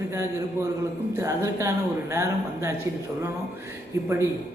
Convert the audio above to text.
இருப்பவர்களுக்கும் அதற்கான ஒரு நேரம் வந்தாச்சுன்னு சொல்லணும். இப்படி.